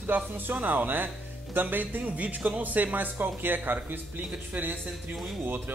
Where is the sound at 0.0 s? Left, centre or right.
Right.